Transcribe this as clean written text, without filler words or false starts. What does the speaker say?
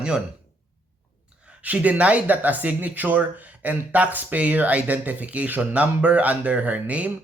Yun. She denied that a signature and taxpayer identification number under her name.